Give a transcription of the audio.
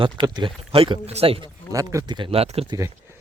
नात करते काय? हाय का? कसं आहे? नात करते काय? नात करते काय?